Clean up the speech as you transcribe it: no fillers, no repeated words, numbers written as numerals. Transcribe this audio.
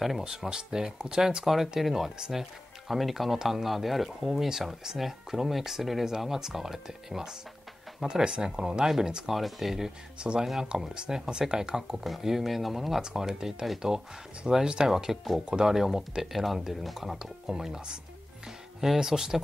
たりもしまして、こちらに使われているのはですね、アメリカのタンナーであるホーウィン社のですね、クロムエクセルレザーが使われています。またですね、この内部に使われている素材なんかもですね、世界各国の有名なものが使われていたりと、素材自体は結構こだわりを持って選んでいるのかなと思います。そして。